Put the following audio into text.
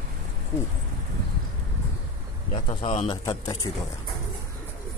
Ya está sabe dónde está el techito ya.